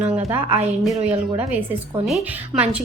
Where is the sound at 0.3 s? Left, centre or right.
Centre.